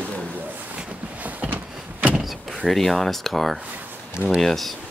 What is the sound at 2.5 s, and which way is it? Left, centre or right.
Speech, centre.